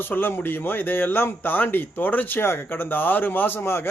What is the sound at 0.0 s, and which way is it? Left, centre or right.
Speech, left.